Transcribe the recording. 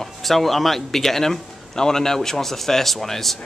Because I might be getting them, and I want to know which one's the first one is.